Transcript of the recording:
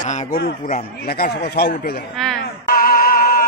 হ্যাঁ, গরুড় পুরাণ লেখার সময় সব উঠে যাবে। হ্যাঁ।